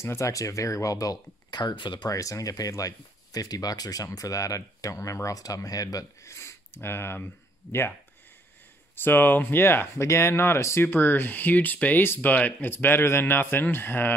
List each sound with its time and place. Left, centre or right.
0.0 s speech: left
2.0 s speech: left
6.3 s speech: left
8.9 s speech: left